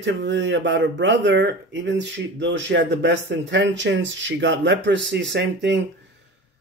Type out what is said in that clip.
About her brother, even though she had the best intentions, she got leprosy, same thing.